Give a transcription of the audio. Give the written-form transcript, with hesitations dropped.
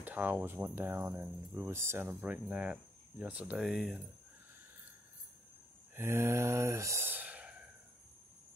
Towers went down, and we were celebrating that yesterday. And yes.